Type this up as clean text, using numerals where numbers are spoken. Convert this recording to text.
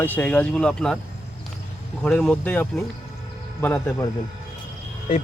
সেই গাছগুলো আপনার ঘরের মধ্যেই আপনি বানাতে পারবেন। এই।